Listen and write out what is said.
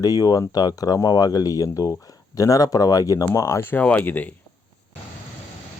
ತಡೆಯುವಂಥ ಕ್ರಮವಾಗಲಿ ಎಂದು ಜನರ ಪರವಾಗಿ ನಮ್ಮ ಆಶಯವಾಗಿದೆ.